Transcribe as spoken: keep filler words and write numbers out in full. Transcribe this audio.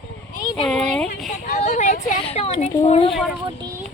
এক, হয়েছে একটা অনেক দুই, বড় বরবটি।